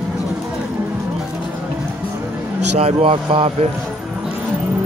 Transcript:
Sidewalk poppet.